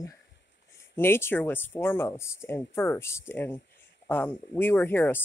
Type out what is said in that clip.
Nature was foremost and first, and we were here.